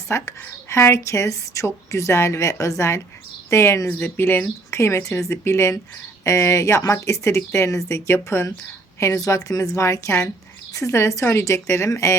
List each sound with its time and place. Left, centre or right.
0.1 s a woman's voice: left
3.5 s a woman's voice: left
4.7 s a woman's voice: left
9.0 s speech: left
9.7 s a woman's voice: left